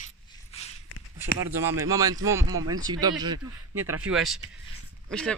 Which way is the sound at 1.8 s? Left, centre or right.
Centre.